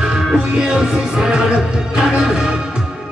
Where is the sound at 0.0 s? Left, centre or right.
Centre.